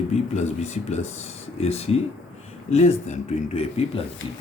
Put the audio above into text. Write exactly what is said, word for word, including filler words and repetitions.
B plus BC plus AC less than two into AP plus B.